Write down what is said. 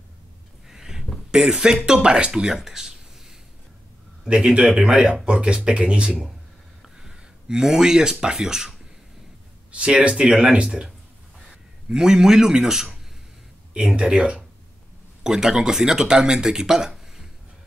Perfecto para estudiantes. De quinto de primaria, porque es pequeñísimo. Muy espacioso. Si eres Tyrion Lannister. Muy, muy luminoso. Interior. Cuenta con cocina totalmente equipada.